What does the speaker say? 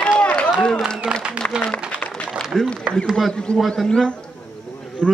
Nirenda kuuga riu nitubati kugwatanira.